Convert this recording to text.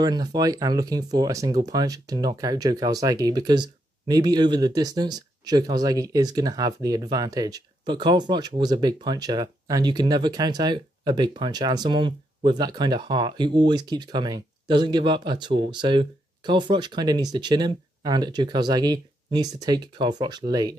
In the fight and looking for a single punch to knock out Joe Calzaghe, because maybe over the distance, Joe Calzaghe is going to have the advantage. But Carl Froch was a big puncher, and you can never count out a big puncher and someone with that kind of heart who always keeps coming, doesn't give up at all. So Carl Froch kind of needs to chin him, and Joe Calzaghe needs to take Carl Froch late.